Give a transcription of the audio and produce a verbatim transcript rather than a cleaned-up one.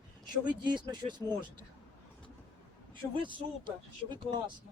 Що ви дійсно щось можете, що ви супер, що ви класна.